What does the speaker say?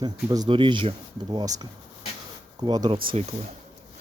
Бездоріжжя, будь ласка, квадроцикли.